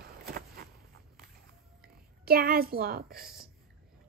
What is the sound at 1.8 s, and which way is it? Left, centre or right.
A woman's voice, right.